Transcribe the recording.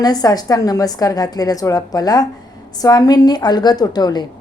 साष्टांग नमस्कार घातलेल्या चोळप्पाला स्वामींनी अलगद उठवले.